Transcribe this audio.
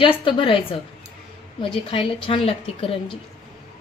जास्त भरायचं म्हणजे खायला छान लागते करंजी.